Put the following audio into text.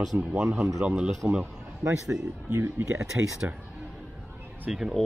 100 on the Littlemill. Nice that you get a taster, so you can